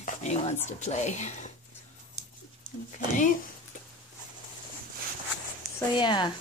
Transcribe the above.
He wants to play. Okay. So yeah.